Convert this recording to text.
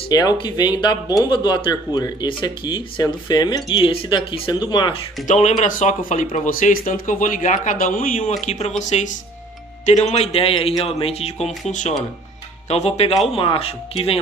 É o que vem da bomba do watercooler. Esse aqui sendo fêmea e esse daqui sendo macho. Então lembra só que eu falei para vocês, tanto que eu vou ligar cada um e um aqui para vocês terem uma ideia aí realmente de como funciona. Então eu vou pegar o macho que vem